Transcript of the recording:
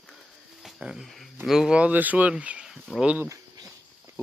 And move all this wood, roll the